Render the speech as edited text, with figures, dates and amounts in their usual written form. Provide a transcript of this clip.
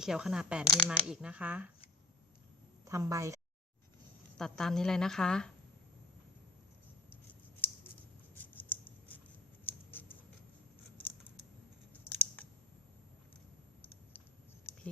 ขียวขนาด 8 มิลมาอีกนะคะ ทำใบ ตัดตามนี้เลยนะคะ